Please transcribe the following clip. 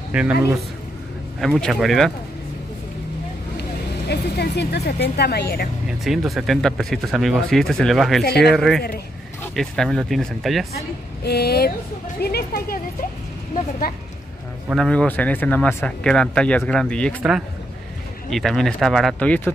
Miren, amigos, hay mucha variedad. Este está en 170, Mayera. En 170 pesitos, amigos. Y este se le baja el cierre. Este también lo tienes en tallas. ¿Tienes tallas de este? No, ¿verdad? Bueno, amigos, en este nada más quedan tallas grande y extra. Y también está barato. Y esto